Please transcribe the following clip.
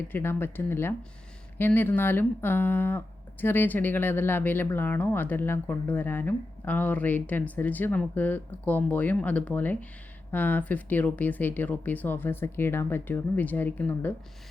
ഇടാൻ പറ്റുന്നില്ല. എന്നിരുന്നാലും ചെറിയ ചെടികൾ ഏതെല്ലാം അവൈലബിൾ ആണോ അതെല്ലാം കൊണ്ടുവരാനും ആ ഒരു റേറ്റ് അനുസരിച്ച് നമുക്ക് കോംബോയും അതുപോലെ 50 റുപ്പീസ് 80 റുപ്പീസ് ഓഫേഴ്സൊക്കെ ഇടാൻ പറ്റുമെന്ന് വിചാരിക്കുന്നുണ്ട്.